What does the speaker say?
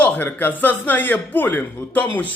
Блогерка зазнає булінгу, тому що.